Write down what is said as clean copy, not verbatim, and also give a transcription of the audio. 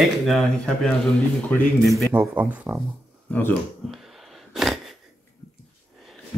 Ich habe ja so einen lieben Kollegen, den Auf Aufnahme. Also.